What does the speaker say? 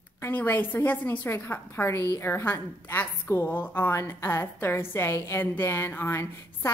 Anyway, so he has an Easter egg party or hunt at school on Thursday, and then on